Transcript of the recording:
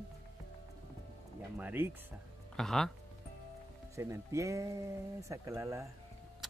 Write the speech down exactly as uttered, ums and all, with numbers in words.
Y a Marixa. Ajá. Se me empieza a calar la...